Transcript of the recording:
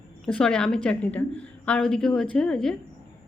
Sorry আমের চাটনিটা। আর ওদিকে হয়েছে যে।